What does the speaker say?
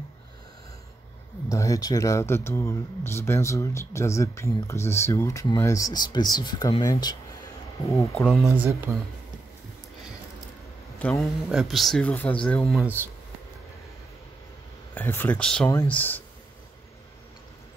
Da retirada dos benzodiazepínicos, esse último mais especificamente o clonazepam. Então é possível fazer umas reflexões.